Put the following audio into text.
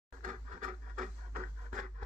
(no speech)